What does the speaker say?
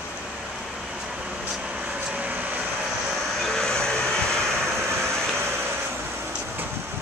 (no speech)